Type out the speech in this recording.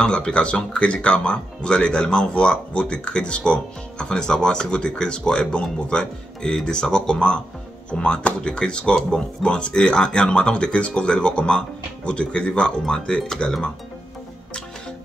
Dans l'application Credit Karma, vous allez également voir votre crédit score afin de savoir si votre crédit score est bon ou mauvais et de savoir comment augmenter votre crédit score. Et en augmentant votre crédit score, vous allez voir comment votre crédit va augmenter également.